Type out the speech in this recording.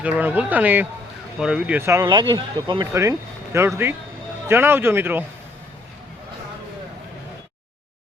કરવાનું ભૂલતા નહીં. મારો વિડીયો સારો લાગે તો કમેન્ટ કરીને જરૂરથી જણાવજો મિત્રો.